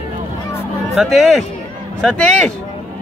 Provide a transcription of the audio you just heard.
Satish, Satish.